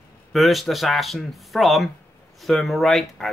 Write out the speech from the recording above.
Burst Assassin from Thermalright.